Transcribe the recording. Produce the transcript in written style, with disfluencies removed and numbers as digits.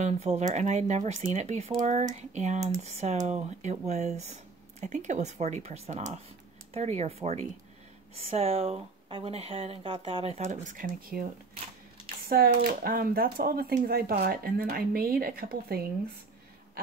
Folder, and I had never seen it before, and so it was, I think it was 40% off, 30 or 40. So I went ahead and got that. I thought it was kind of cute. So that's all the things I bought, and then I made a couple things.